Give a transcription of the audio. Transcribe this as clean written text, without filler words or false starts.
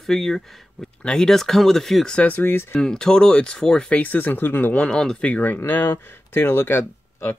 Figure. Now he does come with a few accessories. In total, it's 4 faces, including the one on the figure right now. Taking a look at a